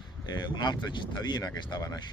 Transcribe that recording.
Un'altra cittadina che stava nascendo.